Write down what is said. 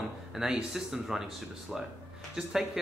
And now your system's running super slow. Just take care.